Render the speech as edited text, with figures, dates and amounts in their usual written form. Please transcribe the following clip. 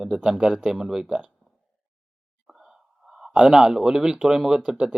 என்று தன் கருத்தை முன்வைத்தார். அதனால் ஒலுவில் துறைமுக திட்டத்தை